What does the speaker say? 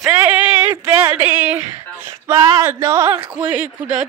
Feli,